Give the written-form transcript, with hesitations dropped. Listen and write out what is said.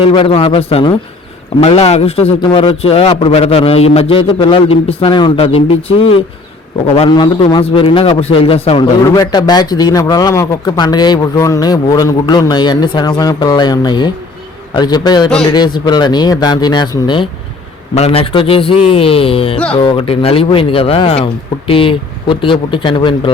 Sale పెడతాం ఆపేస్తాను. మళ్ళీ August September వచ్చి అప్పుడు పెడతాను. ఈ మధ్య అయితే పిల్లలు దింపిస్తానే ఉంటా. దింపించి ఒక 1 మంత్ 2 మంత్స్ పెరిగినాక అప్పుడు సేల్ చేస్తూ ఉంటాను. పెట్ట బ్యాచ్ దిగినప్పుడల్లా మాకు ఒక్క పండుగ. ఇప్పుడు చూడండి, బోడని గుడ్లు ఉన్నాయి, అన్ని సగం సగం పిల్లలు అయి ఉన్నాయి. అది చెప్పే కదా 20 డేస్ పిల్లని దాన్ని తినేస్తుంది. మళ్ళీ నెక్స్ట్ వచ్చేసి ఒకటి నలిగిపోయింది కదా, పూర్తిగా పుట్టి చనిపోయిన పిల్ల.